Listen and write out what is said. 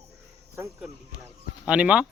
શંકરલાલ. આની માં?